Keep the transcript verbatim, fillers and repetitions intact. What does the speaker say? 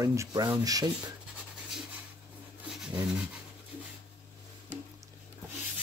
Orange brown shape in.